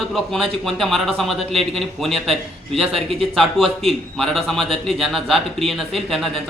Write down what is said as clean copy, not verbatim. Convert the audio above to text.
तुला कोणाचे कोणत्या मराठा समाजातल्या या ठिकाणी फोन येत आहेत. तुझ्यासारखे जे चाटू असतील मराठा समाजातले, ज्यांना जात प्रिय नसेल, त्यांना त्यांचा.